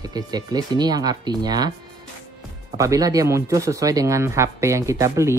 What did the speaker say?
Checklist ini yang artinya apabila dia muncul sesuai dengan HP yang kita beli,